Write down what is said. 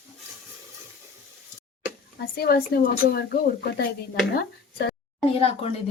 ಹಸಿ ವಾಸನೆ ಹೋಗೋವರೆಗೂ ಹುರ್ಕೋತಾ ಇದ್ದೀನಿ ನಾನು. ಸ್ವಲ್ಪ ನೀರು ಹಾಕ್ಕೊಂಡಿದ್ದೀನಿ.